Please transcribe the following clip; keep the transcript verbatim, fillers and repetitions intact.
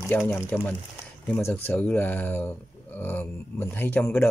Giao nhầm cho mình. Nhưng mà thực sự là uh, mình thấy trong cái đơn.